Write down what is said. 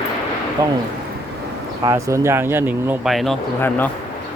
ต้อง ผ่าสวนยางย่าหนิงลงไปเนาะทุกท่านเนาะ